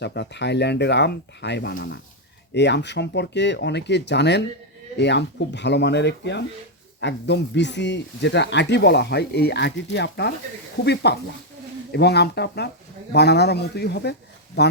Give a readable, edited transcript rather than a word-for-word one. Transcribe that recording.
আপনার থাইল্যান্ডের আম, থাই বানানা। এই আম সম্পর্কে অনেকে জানেন। এই আম খুব ভালো মানের একটি আম। একদম বিসি যেটা আটি বলা হয়, এই আটিটি আপনার খুবই পাতলা এবং আমটা আপনার বানানার মতোই হবে।